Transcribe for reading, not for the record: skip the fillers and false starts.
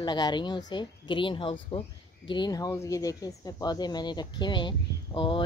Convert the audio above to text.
लगा रही हूँ उसे ग्रीन हाउस को। ग्रीन हाउस ये देखिए, इसमें पौधे मैंने रखे हुए हैं और।